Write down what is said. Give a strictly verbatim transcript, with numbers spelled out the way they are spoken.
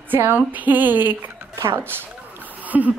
Don't peek. Couch.